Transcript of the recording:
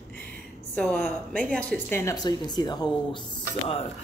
So maybe I should stand up so you can see the whole.